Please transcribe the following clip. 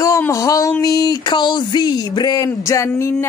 Homey Cozy brand Janina.